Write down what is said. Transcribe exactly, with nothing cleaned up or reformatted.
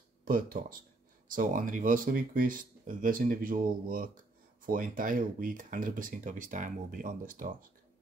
per task. So on reversal request, this individual will work for an entire week, hundred percent of his time will be on this task.